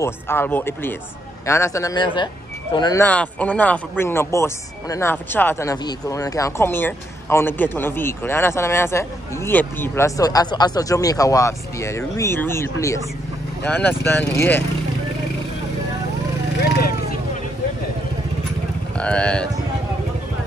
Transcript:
Bus all about the place. You understand what I say? So you don't have to bring no bus, you don't have to charter no vehicle, you can come here and you get on a vehicle. You understand what I say? Yeah, people, I saw Jamaica Wharf stay, the real, real place. You understand? Yeah. Alright.